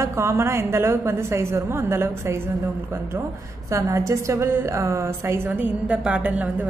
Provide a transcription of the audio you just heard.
காமனாக எந்த அளவுக்கு வந்து சைஸ் வருமோ அந்த அளவுக்கு சைஸ் வந்து உங்களுக்கு வந்துடும். ஸோ அந்த அட்ஜஸ்டபிள் சைஸ் வந்து இந்த பேட்டர்னில் வந்து.